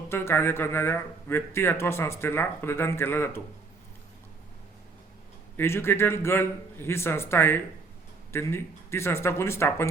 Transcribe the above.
कार्य करणाऱ्या व्यक्ती अथवा संस्थेला प्रदान केला जातो. एज्युकेटेड गर्ल ही संस्था आहे. त्यांनी ती संस्था कोणी स्थापन